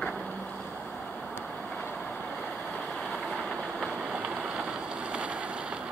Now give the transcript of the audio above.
(no speech)